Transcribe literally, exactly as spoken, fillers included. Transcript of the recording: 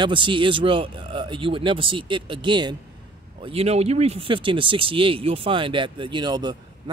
Never see Israel, uh, you would never see it again. You know, when you read from fifteen to sixty-eight, you'll find that, the, you know, the